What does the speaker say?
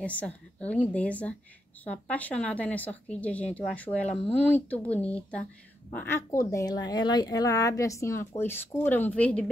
Essa lindeza. Sou apaixonada nessa orquídea, gente. Eu acho ela muito bonita. A cor dela, ela abre assim uma cor escura, um verde.